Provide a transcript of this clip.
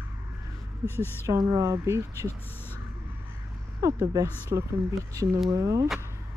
This is Stranraer Beach. It's not the best looking beach in the world.